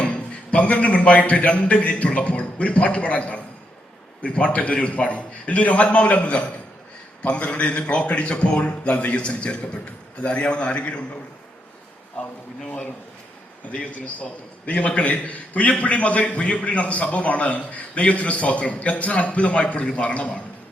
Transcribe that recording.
12 മുൻപായിട്ട് 2 മിനിറ്റ് ഉള്ളപ്പോൾ ഒരു പാട്ട് പാടാൻ കാണും. ഒരു പാട്ട് എല്ലാവരും പാടി, എല്ലാവരും ആത്മാവിലങ്ങ് നിറഞ്ഞു. 12 എന്ന് ക്ലോക്ക് അടിച്ചപ്പോൾ ദൈവത്തിന് ചേർക്കപ്പെട്ടു. അതറിയാവുന്ന ആരെങ്കിലും ഉണ്ടോ? ആ ഉണ്ട്, കുഞ്ഞുമാരുണ്ട്. ദൈവത്തിന് സ്തോത്രം. ദൈവമക്കളെ, പൂയപ്പള്ളി നടന്ന സംഭവമാണ്. ദൈവത്തിന് സ്തോത്രം. എത്ര അത്ഭുതമായിട്ടുള്ളൊരു മരണമാണ്.